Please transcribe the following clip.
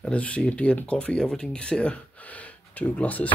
And as you see, tea and coffee, everything is here. Two glasses.